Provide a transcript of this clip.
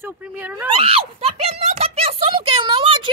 Seu primeiro, não. Não! Tá pensando o quê? Eu não.